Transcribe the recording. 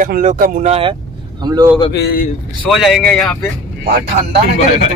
हम लोग का मुना है, हम लोग अभी सो जाएंगे यहाँ पे। बहुत ठंडा।